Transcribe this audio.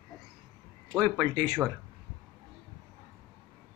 ओए पलटेश्वर।